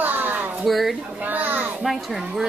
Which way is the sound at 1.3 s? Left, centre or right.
Right.